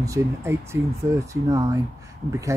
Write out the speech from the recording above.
In 1839 and became